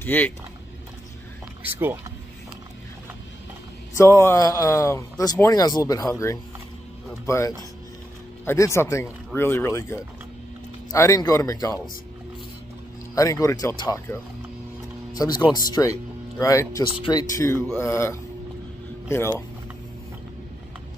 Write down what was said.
8. School. So this morning I was a little bit hungry, but I did something really, really good. I didn't go to McDonald's. I didn't go to Del Taco. So I'm just going straight, right? Just straight to, you know,